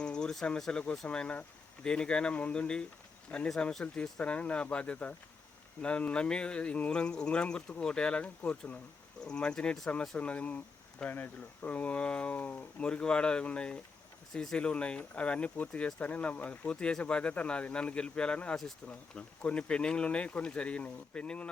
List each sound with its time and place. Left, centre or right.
0.0 s speech: centre